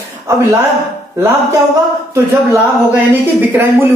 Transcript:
अब लाभ क्या होगा, तो जब लाभ होगा यानी कि विक्रय मूल्य।